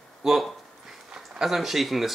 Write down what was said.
Well, as I'm shaking this